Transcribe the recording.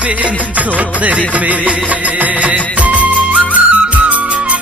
ஸ்தோத்தரிப்பேன்.